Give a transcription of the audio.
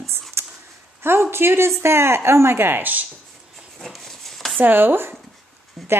How cute is that? Oh my gosh. So